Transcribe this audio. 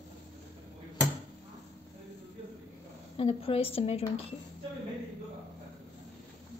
And press the measuring key.